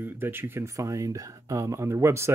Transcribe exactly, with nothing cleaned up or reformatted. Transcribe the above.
That you can find um, on their website.